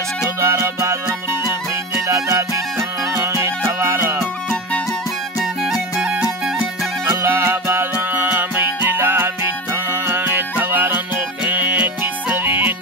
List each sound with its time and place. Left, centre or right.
0.4 s music: right
2.0 s music: right
5.4 s music: centre
7.1 s music: right